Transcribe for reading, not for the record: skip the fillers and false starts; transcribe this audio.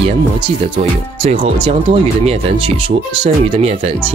研磨剂的作用。最后将多余的面粉取出，剩余的面粉。